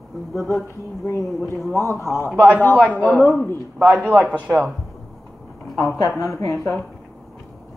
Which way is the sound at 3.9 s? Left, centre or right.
Right.